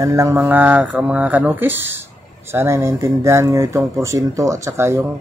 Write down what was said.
Yan lang mga kanukis. Sana naintindihan nyo itong porsyento at saka yung